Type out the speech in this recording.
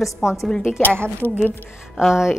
Responsibility कि I have to give.